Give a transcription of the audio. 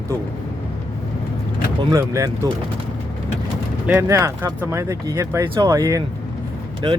ตู้ ผมเริ่มแล่นตู้ แล่นยากครับ สมัยแต่กี้เฮ็ดใบซอเอง เดิน